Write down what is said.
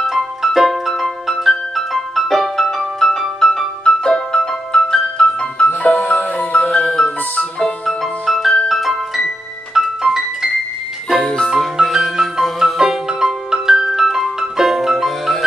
Is there anyone?